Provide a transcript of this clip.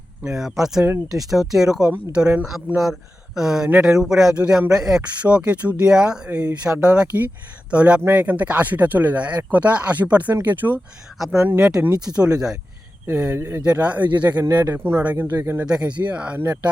পার্সেন্টেজটা হচ্ছে এরকম, ধরেন আপনার নেটের উপরে যদি আমরা 100 কিছু দিয়া এই সারটা রাখি, তাহলে আপনার এখান থেকে 80টা চলে যায়। এক কথা 80% কিছু আপনার নেটের নিচে চলে যায়। যেটা ওই যে দেখেন নেটের কোনাটা কিন্তু এখানে দেখাইছি, আর নেটটা।